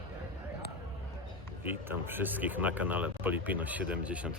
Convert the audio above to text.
Witam wszystkich na kanale Polipino 70.